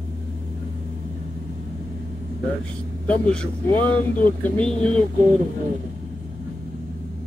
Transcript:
Já estamos voando a caminho do Corvo.